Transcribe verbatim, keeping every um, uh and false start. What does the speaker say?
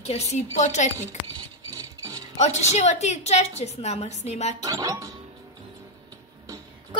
Jer si početnik. Hoćeš Ivo ti češće s nama snimati?